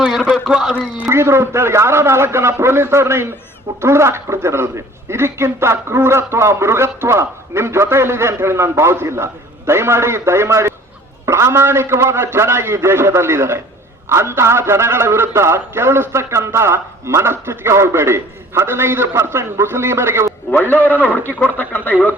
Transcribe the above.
ಇರಬೇಕು. ಅದು ಇದ್ರು ಅಂತ ಹೇಳಿ ಯಾರೋ ನಾಲ್ಕು ಜನ ಪೊಲೀಸವ್ರನ್ನ ತುಳಿದು ಹಾಕ್ಬಿಡ್ತಾರಲ್ರಿ. ಇದಕ್ಕಿಂತ ಕ್ರೂರತ್ವ, ಮೃಗತ್ವ ನಿಮ್ ಜೊತೆಯಲ್ಲಿದೆ ಅಂತ ಹೇಳಿ ನಾನು ಭಾವಿಸಿಲ್ಲ. ದಯಮಾಡಿ ದಯಮಾಡಿ, ಪ್ರಾಮಾಣಿಕವಾದ ಜನ ಈ ದೇಶದಲ್ಲಿದ್ದಾರೆ. ಅಂತಹ ಜನಗಳ ವಿರುದ್ಧ ಕೆರಳಿಸ್ತಕ್ಕಂತ ಮನಸ್ಥಿತಿಗೆ ಹೋಗಬೇಡಿ. 15% ಮುಸ್ಲಿಮರಿಗೆ ಒಳ್ಳೆಯವರನ್ನು ಹುಡುಕಿ ಕೊಡ್ತಕ್ಕಂಥ ಯೋಗ್ಯ.